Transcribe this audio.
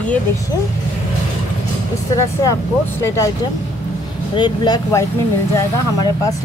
ये देखिए, इस तरह से आपको slate item red black white में मिल जाएगा हमारे पास।